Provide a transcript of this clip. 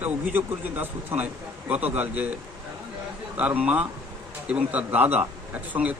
অভিযোগ করেছে দাসপুর থানায় গতকাল যে তার মা এবং তার দাদা একসঙ্গে।